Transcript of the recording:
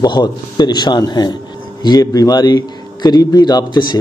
बहुत परेशान हैं। ये बीमारी करीबी राब्ते से।